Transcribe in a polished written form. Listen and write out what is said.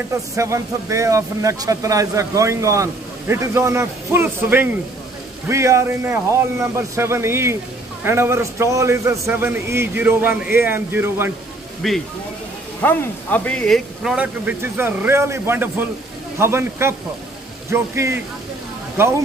The seventh day of Nakshatra is going on. It is on a full swing. We are in a hall number 7E and our stall is a 7E01A and 01B. हम अभी एक product which is a really wonderful havan cup जो कि गौ।